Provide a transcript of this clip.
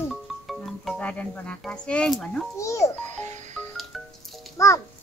मामको garden बनाएको सेङ भन्नु। Mom.